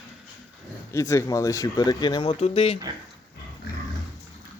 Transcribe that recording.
І цих малишів перекинемо туди.